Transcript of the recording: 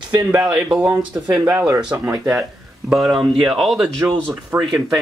Finn Balor, it belongs to Finn Balor or something like that. But, yeah, all the jewels look freaking